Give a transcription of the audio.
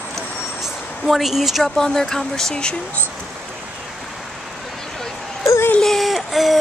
Want to eavesdrop on their conversations?